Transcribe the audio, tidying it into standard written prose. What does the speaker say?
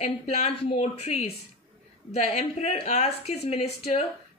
And plant more trees. The emperor asked his minister